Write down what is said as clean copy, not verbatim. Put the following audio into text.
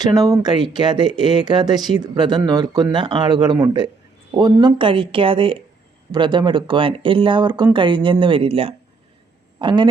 ഭക്ഷണവും കഴിക്കാതെ ഏകാദശി വ്രതം നോൽക്കുന്ന ആളുകളുമുണ്ട്. ഒന്നും കഴിക്കാതെ വ്രതമെടുക്കുവാൻ എല്ലാവർക്കും കഴിഞ്ഞെന്ന് വരില്ല. അങ്ങനെ.